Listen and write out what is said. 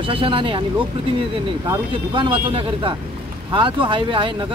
प्रशासनाने आणि लोकप्रतिनिधींनी दारूचे दुकान वाचवण्याकरिता हा जो हायवे आहे नगर.